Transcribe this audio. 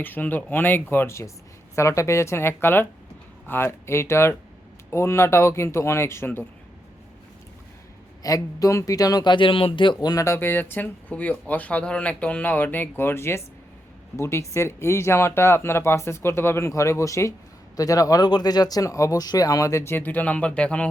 সুন্দর, অনেক গর্জিয়াস। সালোয়ারটা পেয়ে যাচ্ছেন এক কালার, আর এইটার ওড়নাটাও কিন্তু অনেক সুন্দর, একদম পিটানো কাজের মধ্যে ওড়নাটাও পেয়ে যাচ্ছেন। খুবই অসাধারণ একটা ওড়না, অনেক গর্জিয়াস। বুটিক্সের এই জামাটা আপনারা পারচেস করতে পারবেন ঘরে বসেই। তো যারা অর্ডার করতে যাচ্ছেন অবশ্যই আমাদের যে দুইটা নাম্বার দেখানো।